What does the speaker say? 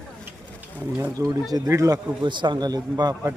आणि ह्या जोडीचे 1.5 लाख रुपये सांगाले.